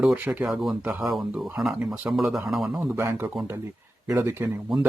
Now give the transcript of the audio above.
ವರ್ಷಕ್ಕೆ ಆಗುವಂತಹ ಒಂದು ಹಣ, ನಿಮ್ಮ ಸಂಬಳದ ಹಣವನ್ನು ಒಂದು ಬ್ಯಾಂಕ್ ಅಕೌಂಟ್ ಅಲ್ಲಿ ಇಡೋದಕ್ಕೆ ನೀವು ಮುಂದೆ.